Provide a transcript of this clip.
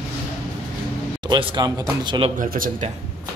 तो बस काम ख़त्म, तो चलो अब घर पे चलते हैं।